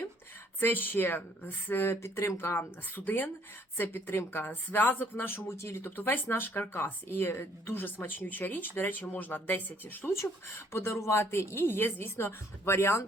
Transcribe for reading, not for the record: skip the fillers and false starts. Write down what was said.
Це ще підтримка судин, це підтримка зв'язок в нашому тілі, тобто весь наш каркас. І дуже смачнюча річ, до речі, можна 10 штучок подарувати, і є, звісно, варіант.